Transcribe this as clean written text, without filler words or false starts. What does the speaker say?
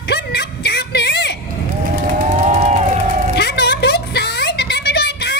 ขึ้นนับจากนี้ ถนนทุกสายจะเต็มไปด้วยการ